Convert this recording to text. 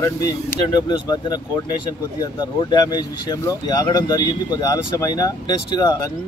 R&B HMWS మధ్యన coordination కొద్దిగా అంత రోడ్ డ్యామేజ్ విషయంలో ఆగడం జరిగింది. కొద్ది ఆలస్యమైన టెస్ట్ గా.